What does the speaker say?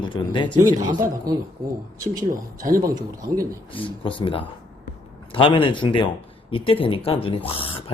구조인데 여기 다 안방에 바꿔갖고 침실로 잔여방 쪽으로 다 옮겼네. 그렇습니다. 다음에는 중대형. 이때 되니까 눈이 확.